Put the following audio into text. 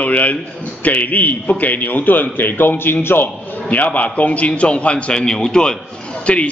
有人给力不给牛顿，给公斤重，你要把公斤重换成牛顿。这里。